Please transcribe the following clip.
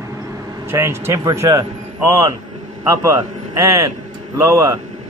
Change temperature on upper and lower.